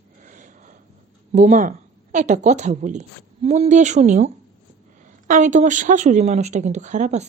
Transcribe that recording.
বোমা, একটা কথা বলি, মন দিয়ে শুনিও। আমি তোমার শাশুড়ি মানুষটা কিন্তু খারাপ আছে।